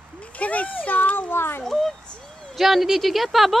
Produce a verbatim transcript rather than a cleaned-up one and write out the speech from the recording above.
Because I saw one. Johnny, did you get bubble?